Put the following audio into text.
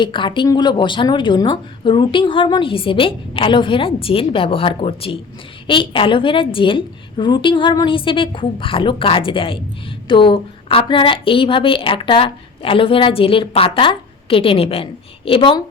এই কাটিংগুলো বসানোর জন্য রুটিং হরমোন হিসেবে aloe vera gel ব্যবহার করছি। এই aloe vera gel rooting hormone হিসেবে খুব ভালো কাজ দেয়। তো আপনারা এইভাবে একটা অ্যালোভেরা জেলের পাতা কেটে নেবেন এবং